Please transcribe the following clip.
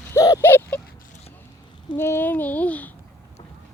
Nanny.